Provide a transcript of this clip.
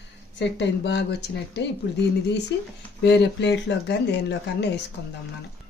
Set అయింది, బాగా వచ్చినట్టే. ఇప్పుడు దీన్ని తీసి వేరే ప్లేట్లోకి కానీ దేనిలో కన్నా వేసుకుందాం మనం.